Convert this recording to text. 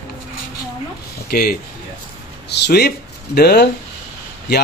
Okay. Sweep the.